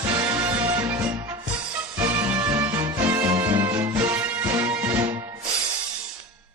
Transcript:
(no speech)